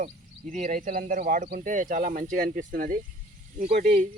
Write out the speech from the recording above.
ఇది రైతులందరూ వాడుకుంటే చాలా మంచిగా అనిపిస్తున్నది. ఇంకోటి.